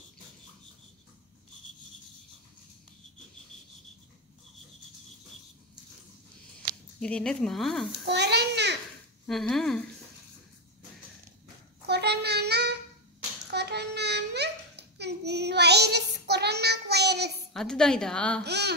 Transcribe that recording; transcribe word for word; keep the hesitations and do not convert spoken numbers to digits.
இது என்னதுமா? கொரோனா. ஆஹா. கொரோனானா கொரோனானா virus, corona virus. அதுதான் இதா?